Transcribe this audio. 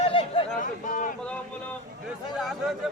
কথা বলো।